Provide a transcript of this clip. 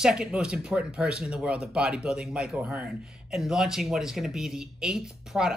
Second most important person in the world of bodybuilding, Mike O'Hearn, and launching what is going to be the 8th product.